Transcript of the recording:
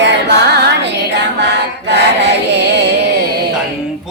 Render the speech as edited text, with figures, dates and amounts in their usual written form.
வானிடம் அக்கறையே. தன்.